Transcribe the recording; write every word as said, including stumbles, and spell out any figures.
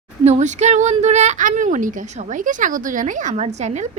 নমস্কার বন্ধুরা, আমি মনিকা, সবাইকে স্বাগত জানাই আমার চ্যানেল।